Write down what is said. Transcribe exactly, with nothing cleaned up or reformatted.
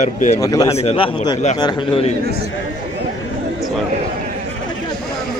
ربي. تبارك الله عليك، الله يحفظك، الله يرحم الوالدين. تبارك الله.